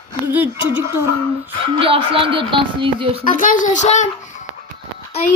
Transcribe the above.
Dur dur, çocuk doğranmış. Şimdi aslan göt dansını izliyorsunuz. Arkadaşlar şu an.